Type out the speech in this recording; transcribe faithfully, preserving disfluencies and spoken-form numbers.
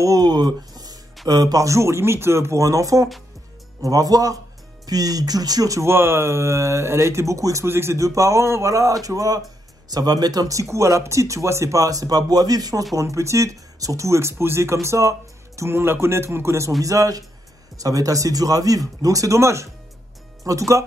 Euros euh, euh, par jour, limite, pour un enfant. On va voir. Puis culture, tu vois, euh, elle a été beaucoup exposée avec ses deux parents, voilà, tu vois. Ça va mettre un petit coup à la petite, tu vois, c'est pas, c'est pas beau à vivre, je pense, pour une petite. Surtout exposée comme ça. Tout le monde la connaît, tout le monde connaît son visage. Ça va être assez dur à vivre. Donc c'est dommage. En tout cas,